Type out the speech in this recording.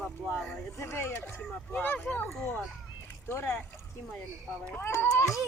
Плаває. Диви, як Тіма плаває. Артур. Туре, Тіма як плаває.